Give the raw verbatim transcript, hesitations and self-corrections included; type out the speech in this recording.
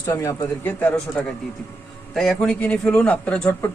আমি আপনাদেরকে তেরোশো টাকায় দিয়ে দিব। তাই এখনই কিনে ফেলুন আপনারা ঝটপট।